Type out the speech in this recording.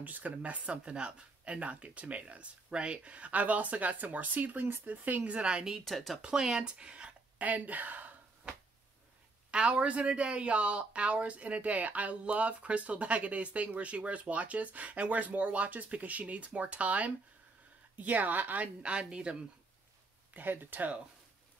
I'm just going to mess something up and not get tomatoes, right? I've also got some more seedlings, the things that I need to plant, and hours in a day, y'all, hours in a day. I love Crystal Bagaday's thing where she wears watches and wears more watches because she needs more time. Yeah, I need them head to toe.